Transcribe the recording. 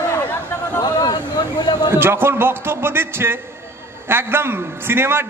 যখন বক্তব্য দিচ্ছে একদম সিনেমার।